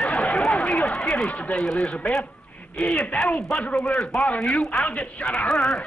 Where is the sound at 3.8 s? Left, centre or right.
Centre.